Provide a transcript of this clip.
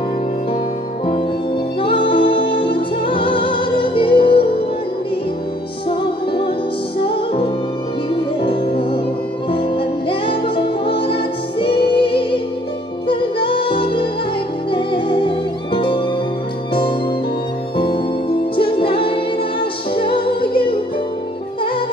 No thought of you and me, someone so beautiful. I never thought I'd see the love like this. Tonight I'll show you that.